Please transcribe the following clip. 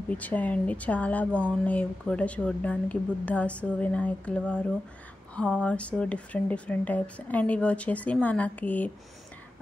కనిపించాయండి. చాలా బాగున్నాయి ఇవి కూడా చూడడానికి. బుద్ధాసు, వినాయకుల వారు, horse, different different types. And ఇవి వచ్చేసి మనకి.